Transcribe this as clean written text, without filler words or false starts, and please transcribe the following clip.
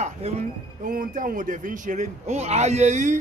Ohun tí àwọn òde fi ń ṣeré ni. Ààyè yìí.